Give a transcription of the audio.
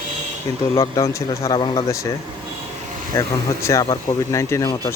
কিন্তু লকডাউন ছিল সারা বাংলাদেশে। এখন হচ্ছে আবার কোভিড-19-এর মতো।